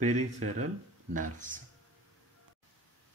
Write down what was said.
Peripheral nerves.